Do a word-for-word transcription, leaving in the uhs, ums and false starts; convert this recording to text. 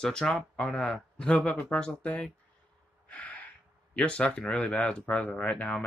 So Trump, on a little bit of a personal thing, you're sucking really bad as the president right now, man.